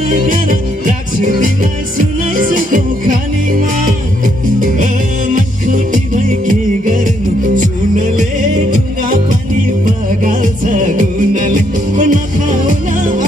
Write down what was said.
राख्छु तिमीलाई सुनै सुको खानीमा। मनखोटी भई के गर्नु सुनले ढुङ्गा पनि पगाल्छ गुणले। नखाउन।